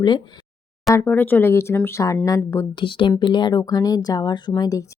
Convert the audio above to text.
তারপরে চলে গিয়েছিলাম সারনাথ বুদ্ধিস্ট টেম্পলে। আর ওখানে যাওয়ার সময় দেখছি।